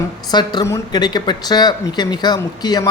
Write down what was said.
சற்று முன் கிடைக்கப்பெற்ற மிக மிக முக்கியமான.